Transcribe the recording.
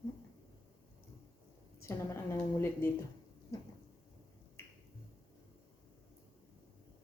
Siya naman ang nangungulit dito.